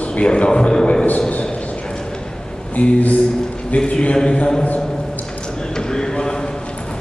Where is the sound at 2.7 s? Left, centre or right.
Left.